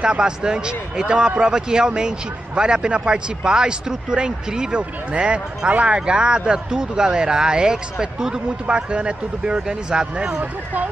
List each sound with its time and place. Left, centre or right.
0.0 s speech: centre
10.4 s speech: right